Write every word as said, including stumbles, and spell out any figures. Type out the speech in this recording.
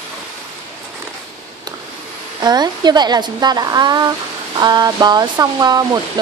Đấy, như vậy là chúng ta đã à, bó xong một.